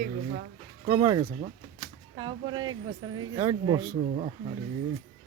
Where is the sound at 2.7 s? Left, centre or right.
Right.